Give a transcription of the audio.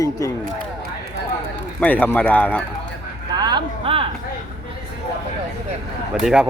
จริงๆ ไม่ธรรมดานะครับ 3-5 สวัสดีครับ